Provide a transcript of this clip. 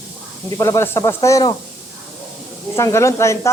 Hindi pala basta-basta yan, oh. Isang galon, 30.